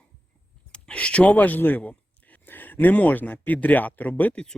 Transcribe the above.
Що важливо, не можна підряд робити цю.